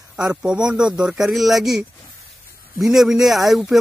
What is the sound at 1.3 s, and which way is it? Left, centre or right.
Speech, centre.